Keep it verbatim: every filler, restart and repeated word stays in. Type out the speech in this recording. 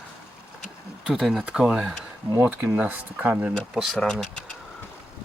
Tutaj nad kole młotkiem nastukane, na posrane.